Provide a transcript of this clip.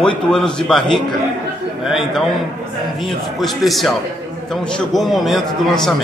8 anos de barrica, né? Então um vinho que ficou especial. Então chegou o momento do lançamento.